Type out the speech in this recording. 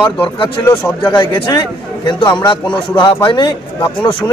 দরকার ছিল, সব জায়গায় গেছি, কিন্তু আমরা কোনো সুরাহা পাইনি বা কোনো শুনি।